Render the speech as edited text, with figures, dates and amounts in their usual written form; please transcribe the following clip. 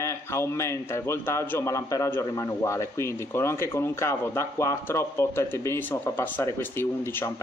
Aumenta il voltaggio ma l'amperaggio rimane uguale, quindi anche con un cavo da 4 potete benissimo far passare questi 11 A.